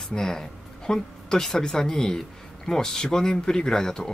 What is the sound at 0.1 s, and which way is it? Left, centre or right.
Speech, centre.